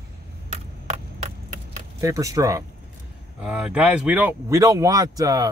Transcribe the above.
Paper straw. Guys, we don't want